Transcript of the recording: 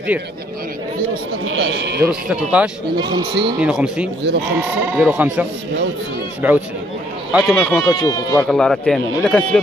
دير. 0613. 0613. 52. 52. 05. 05. 97. 97. هانتوما الاخوان كتشوفوا تبارك الله راه الثمن ولا كان سبب.